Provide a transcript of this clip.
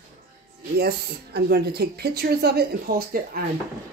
Yes, I'm going to take pictures of it and post it on.